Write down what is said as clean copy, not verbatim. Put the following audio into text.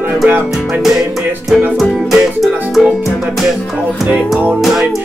I rap. My name is Canna fucking Biz, and I smoke cannabis all day, all night.